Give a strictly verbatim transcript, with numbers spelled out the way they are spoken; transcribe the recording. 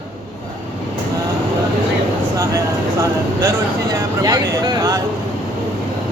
सा- सा- दरवर्षी याप्रमाणे आज.